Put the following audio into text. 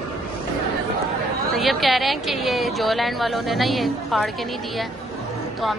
तो ये कह रहे हैं कि ये जोलैंड वालों ने ना ये फाड़ के नहीं दिया है, तो हम।